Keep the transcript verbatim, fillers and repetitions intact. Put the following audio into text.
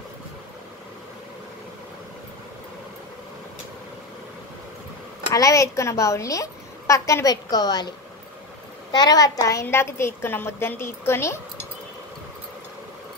అలా వేసుకున్న బౌల్ని పక్కన పెట్టుకోవాలి. తర్వాత ఇందాక తీసుకున్న ముద్దను తీసుకొని.